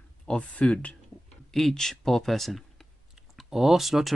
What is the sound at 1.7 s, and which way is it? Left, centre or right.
Speech, centre.